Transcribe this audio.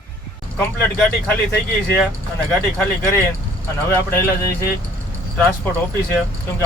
Complete ગાડી ખાલી થઈ ગઈ છે અને ગાડી ખાલી કરી અને હવે આપણે હેલા જઈએ છીએ ટ્રાન્સપોર્ટ ઓફિસે, કેમ કે.